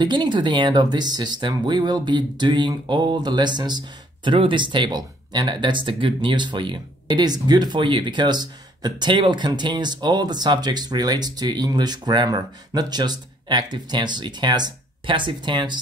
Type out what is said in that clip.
Beginning to the end of this system, we will be doing all the lessons through this table. And that's the good news for you. It is good for you because the table contains all the subjects related to English grammar, not just active tenses. It has passive tense.